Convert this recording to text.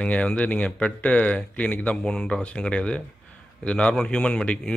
நீங்கள் bed clinic தான் போகணுன்ற அவசியம் கிடையாது. இது நார்மல் ஹியூமன்.